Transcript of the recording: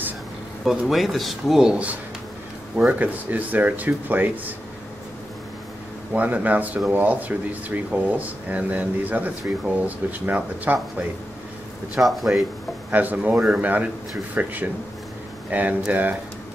Well, the way the spools work is there are two plates, one that mounts to the wall through these three holes, and then these other three holes which mount the top plate. The top plate has the motor mounted through friction, and